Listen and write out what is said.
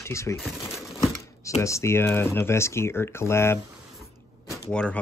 Pretty sweet. So that's the Noveske ERT Collab Water.